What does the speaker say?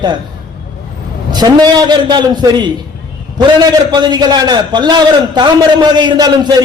சென்னையாக இருந்தாலும் சரி, புறநகர் பகுதிகளான பல்லாவரம், தாம்பரமாக இருந்தாலும் சரி.